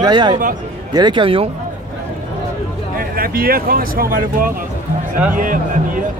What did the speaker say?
Derrière, il y a les camions. La bière, quand est-ce qu'on va le voir? La bière, la bière.